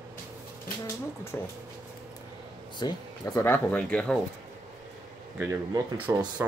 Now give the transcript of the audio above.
Remote control. See? That's what happens when you get home. You get your remote control.